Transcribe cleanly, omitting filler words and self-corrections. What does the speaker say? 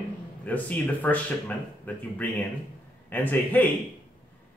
They'll see the first shipment that you bring in and say, hey,